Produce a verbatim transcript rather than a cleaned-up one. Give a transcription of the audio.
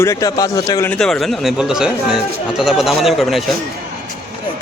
একটা পাঁচ হাজার টাকা করে নিতে পারবেন, উনি বলতেছে, মানে আচ্ছা, তারপর দামাদামি করবেন এসে।